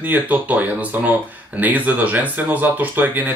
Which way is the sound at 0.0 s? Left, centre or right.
Right.